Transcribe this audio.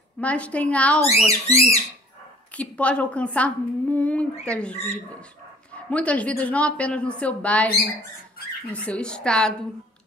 Mas tem algo aqui que pode alcançar muitas vidas. Muitas vidas não apenas no seu bairro, no seu estado,